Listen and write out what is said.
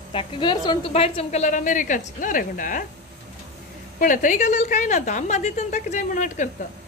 ताका घर सोडून तूं भायर चमकल्यार अमेरिकाची ना रे गुंडा. पळय थंय घालल काय ना, आतां अम्मा दिता ताका जाय म्हूण हट करता.